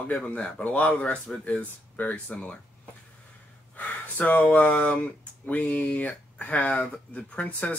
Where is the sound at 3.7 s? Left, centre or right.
Left.